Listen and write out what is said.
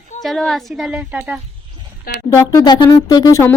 চলো আসছি তাহলে, টাটা। ডক্টর দেখানোর থেকে সমস্ত।